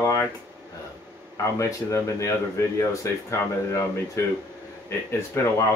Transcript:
Like. I'll mention them in the other videos. They've commented on me too. It's been a while.